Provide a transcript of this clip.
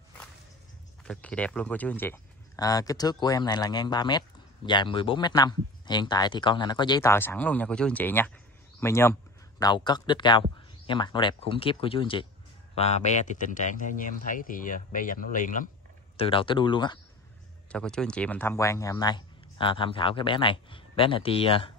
Cực kỳ đẹp luôn cô chú anh chị. Kích thước của em này là ngang 3 m, dài 14,5 m. Hiện tại thì con này nó có giấy tờ sẵn luôn nha cô chú anh chị nha. Mây nhôm, đầu cất đít cao, cái mặt nó đẹp khủng khiếp cô chú anh chị. Và be thì tình trạng theo như em thấy thì be dành nó liền lắm, từ đầu tới đuôi luôn á. Cho cô chú anh chị mình tham quan ngày hôm nay, tham khảo cái bé này. Bé này thì